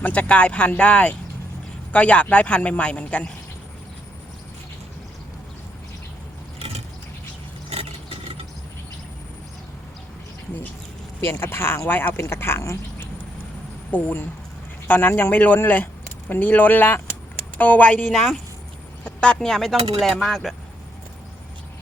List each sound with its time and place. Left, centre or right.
0.0 s a man's voice: left
11.2 s speech: left
13.9 s a man's voice: left
18.1 s speech: centre